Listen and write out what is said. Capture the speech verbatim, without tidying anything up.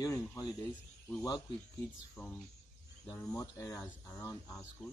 During holidays, we work with kids from the remote areas around our school.